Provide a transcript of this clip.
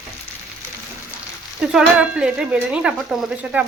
তো চলো এবার প্লেটে বেড়ে নিই, তারপর তোমাদের সাথে।